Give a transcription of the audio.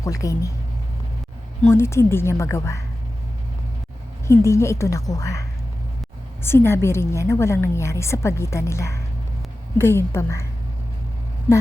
Kay Nick. Ngunit hindi niya magawa. Hindi niya ito nakuha. Sinabi rin niya na walang nangyari sa pagitan nila. Gayunpaman,